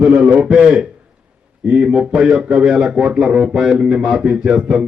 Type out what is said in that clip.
లోపే ఈ 31,000 కోట్ల రూపాయలని మాఫీ చేస్తాం.